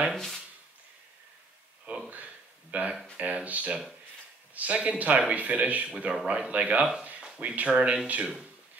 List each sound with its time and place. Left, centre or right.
0.1 s speech: centre
2.0 s a sound: right
3.2 s speech: right
5.9 s speech: centre